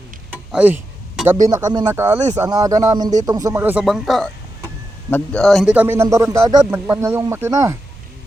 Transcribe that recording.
Ay, gabi na kami nakaalis. Ang aga namin ditong sumakay sa bangka. Hindi kami inandaran kaagad. Nagmanya yung makina.